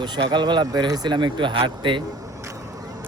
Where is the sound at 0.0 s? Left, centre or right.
Right.